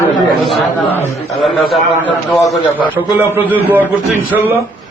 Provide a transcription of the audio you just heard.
আল্লাহর কাছে আপনার দোয়া করি। সকলে আপনাদের দোয়া করছি ইনশাল্লাহ।